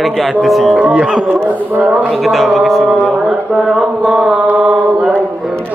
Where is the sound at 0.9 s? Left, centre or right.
Centre.